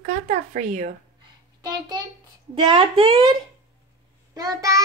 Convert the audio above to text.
Got that for you? Dad did. Dad did? No, Dad.